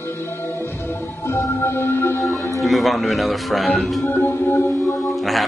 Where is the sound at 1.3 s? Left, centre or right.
Left.